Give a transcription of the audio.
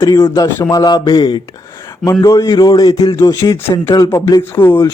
वृद्धाश्रमाला भेट. मंडोळी रोड येथील Joshi central public school.